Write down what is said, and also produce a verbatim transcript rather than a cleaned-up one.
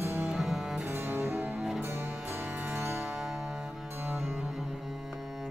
(no speech)